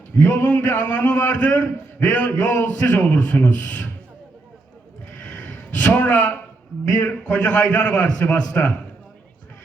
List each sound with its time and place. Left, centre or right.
0.2 s a man's voice: left
5.2 s a sound: left
7.1 s a man's voice: left